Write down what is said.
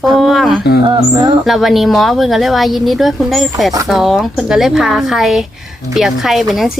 ฟอง แล้ววันนี้หมอเพิ่นก็เลยว่ายินดีด้วยคุณได้แฝดสองเพิ่นก็เลยพาไข่เปียกไข่เป็นจัง